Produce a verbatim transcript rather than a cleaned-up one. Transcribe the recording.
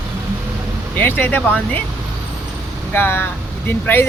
Taste అయితే బాగుంది. ఇంకా దీని ప్రైస్.